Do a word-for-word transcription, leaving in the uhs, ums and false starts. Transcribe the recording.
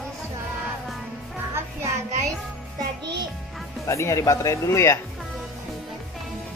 Maaf ya guys, tadi Tadi nyari baterai dulu ya.